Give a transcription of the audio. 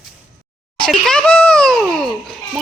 Peekaboo.